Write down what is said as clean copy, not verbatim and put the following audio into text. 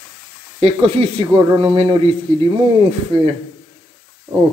E così si corrono meno rischi di muffe.